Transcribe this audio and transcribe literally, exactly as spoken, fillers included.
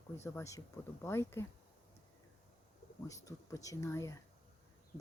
Дякую за ваші вподобайки. Ось тут починає.